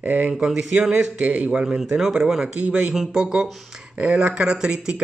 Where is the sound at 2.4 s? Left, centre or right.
Right.